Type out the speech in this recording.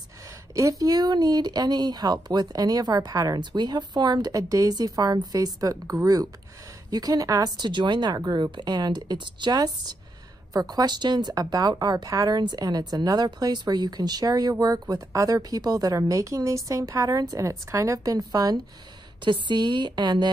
If you need any help with any of our patterns, we have formed a Daisyfarm Facebook group. You can ask to join that group, and it's just for questions about our patterns, and it's another place where you can share your work with other people that are making these same patterns, and it's kind of been fun to see. And then